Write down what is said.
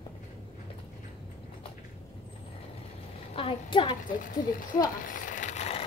I got to get across.